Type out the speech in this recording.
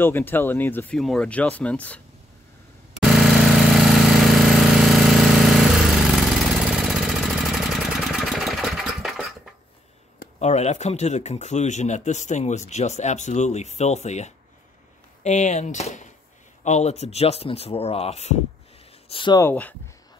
Still can tell it needs a few more adjustments. All right, I've come to the conclusion that this thing was just absolutely filthy and all its adjustments were off. So